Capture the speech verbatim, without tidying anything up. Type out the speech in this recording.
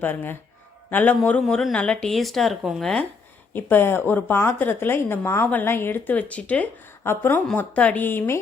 பாருங்கள், நல்லா மொறு மொறுன்னு நல்லா டேஸ்ட்டாக இருக்குங்க. இப்போ ஒரு பாத்திரத்தில் இந்த மாவெல்லாம் எடுத்து வச்சுட்டு அப்புறம் மொத்த அடியையுமே.